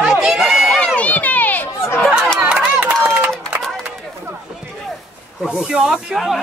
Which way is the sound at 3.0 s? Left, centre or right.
Right.